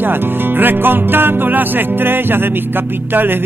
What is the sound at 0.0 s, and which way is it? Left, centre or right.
Music, right.